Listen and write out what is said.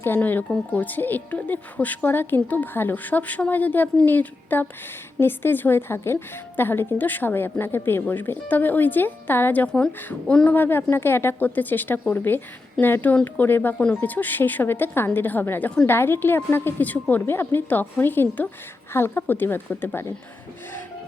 কেন এরকম করছে, একটু ফোঁস করা কিন্তু ভালো। সব সময় যদি আপনি নির্তাপ নিস্তেজ হয়ে থাকেন তাহলে কিন্তু সবাই আপনাকে পেয়ে বসবে। তবে ওই যে তারা যখন অন্যভাবে আপনাকে অ্যাটাক করতে চেষ্টা করবে, টোন্ট করে বা কোনো কিছু, সেই সবেতে কান দিলে হবে না। যখন ডাইরেক্টলি আপনাকে কিছু করবে আপনি তখনই কিন্তু হালকা প্রতিবাদ করতে পারেন।